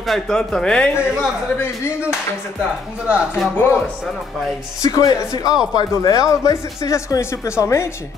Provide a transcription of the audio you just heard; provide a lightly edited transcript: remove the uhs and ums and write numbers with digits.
Caetano também. E aí, mano, seja bem-vindo. Como você tá? Como você tá? Só na boa? Só na paz. Se conhece... Ah, o pai do Léo, mas você já se conhecia pessoalmente?